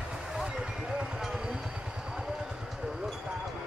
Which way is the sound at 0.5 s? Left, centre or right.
Centre.